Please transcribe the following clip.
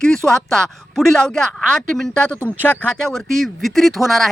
21वा हप्ता पुढील अवघ्या 8 मिनिटात तुमच्या खात्यावरती वितरित होणार आहे.